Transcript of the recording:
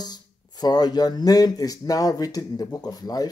For your name is now written in the book of life.